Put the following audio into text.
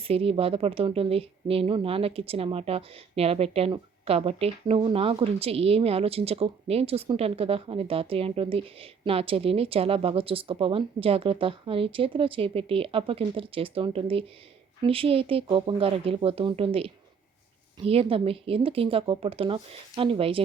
సిరి బాధపడుతూ ఉంటుంది. నేను నాన్నకిచ్చిన మాట నిలబెట్టాను కాబట్టి నువ్వు నా గురించి ఏమీ ఆలోచించకు, నేను చూసుకుంటాను కదా అని దాత్రి అంటుంది. నా చెల్లిని చాలా బాగా చూసుకో పవన్, జాగ్రత్త అని చేతిలో చేపెట్టి అప్పగింతలు చేస్తూ ఉంటుంది. నిషి అయితే కోపంగా రగిలిపోతూ ఉంటుంది. ఏందమ్మి ఎందుకు ఇంకా కోప్పడుతున్నావు అని వైజయంతి.